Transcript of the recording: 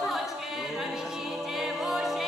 Рочки,